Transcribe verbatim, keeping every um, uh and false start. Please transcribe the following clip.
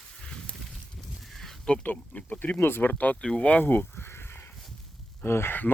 Тобто потрібно звертати увагу е,